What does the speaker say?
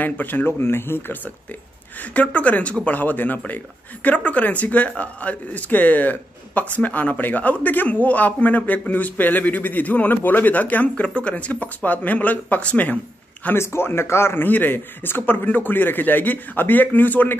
9% लोग नहीं कर सकते। क्रिप्टो करेंसी को बढ़ावा देना पड़ेगा, क्रिप्टो करेंसी के इसके पक्ष में आना पड़ेगा। अब देखिए, वो आपको मैंने एक न्यूज़ पहले वीडियो भी दी थी, उन्होंने बोला भी था कि हम क्रिप्टो करेंसी के पक्षपात में हैं, मतलब पक्ष में हैं, हम इसको नकार नहीं रहे, इसके ऊपर विंडो खुली रखी जाएगी। अभी एक न्यूज़ और।